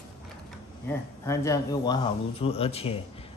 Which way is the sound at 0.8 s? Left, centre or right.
Centre.